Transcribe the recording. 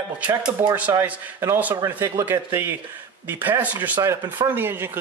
We'll check the bore size, and also we're going to take a look at the passenger side up in front of the engine, because